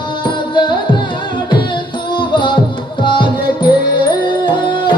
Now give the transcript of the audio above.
ನಡೆಸುವ ಕಾರ್ಯಕ್ಕೆ.